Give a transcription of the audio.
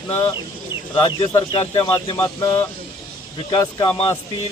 राज्य सरकारच्या माध्यमातून विकास कामं असतील.